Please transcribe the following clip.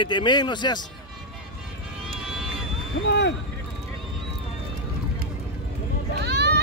Men, no seas. Come on.